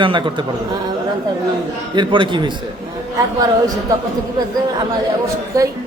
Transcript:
রান্না করতে পারবেন? রান্না পারবো না। এরপরে কি হয়েছে? একবার হয়েছে, তখন তো কি বলছে, আমার ওষুধ খাই।